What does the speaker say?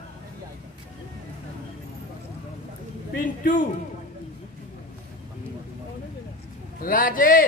Pintu, Rajesh.